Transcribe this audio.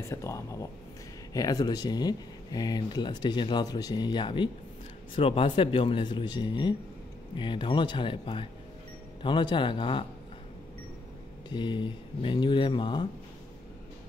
ဆက်သွားမှာပေါ့။အဲ့ဆိုလို့ရှိရင်station တော့ဆိုလို့ရှိရင်ရပြီ။ဆိုတော့ဘာဆက်ပြောမလဲဆိုလို့ရှိရင်download ချတဲ့အပိုင်း download ချတာကဒီ menu ထဲမှာ။